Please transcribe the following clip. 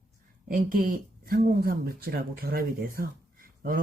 NK303 물질하고 결합이 돼서.